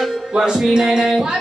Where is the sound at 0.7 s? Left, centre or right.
Centre.